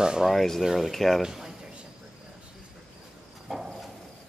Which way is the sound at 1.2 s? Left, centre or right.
Centre.